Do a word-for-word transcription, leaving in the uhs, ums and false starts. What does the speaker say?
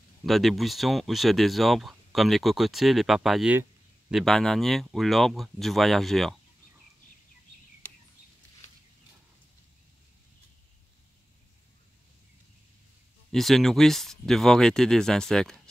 dans des buissons ou sur des arbres comme les cocotiers, les papayers, les bananiers ou l'arbre du voyageur. Ils se nourrissent de variétés des insectes.